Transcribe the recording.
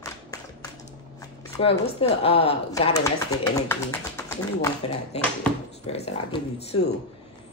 Spirit, what's the got arrested energy? Give me one for that. Thank you. Spirit said I'll give you two.